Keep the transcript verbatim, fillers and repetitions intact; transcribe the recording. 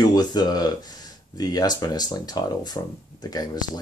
With the the Aspenesling title from the Gamers.